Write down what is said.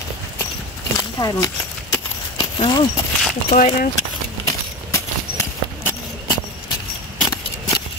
ถ่ายมา เอา ค่อยๆ นะ